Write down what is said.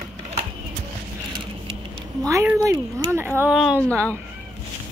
Why are they running? Oh no.